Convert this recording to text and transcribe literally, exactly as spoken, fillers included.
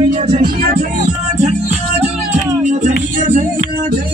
Jaiya Jaiya.